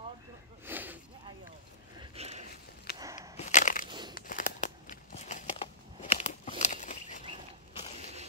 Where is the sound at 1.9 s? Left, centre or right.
Right.